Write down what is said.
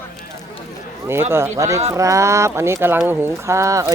นี่ก็สวัสดีครับ อันนี้กำลังหุงข้าว